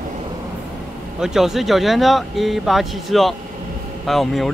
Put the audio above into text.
我99天的11874哦，还有没有？